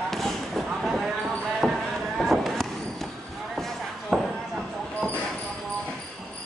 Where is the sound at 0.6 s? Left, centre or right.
Centre.